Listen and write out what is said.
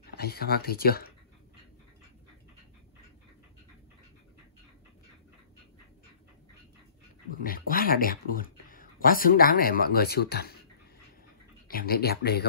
Đấy, các bác thấy chưa? Bức này quá là đẹp luôn, quá xứng đáng để mọi người sưu tầm. Em thấy đẹp đề các.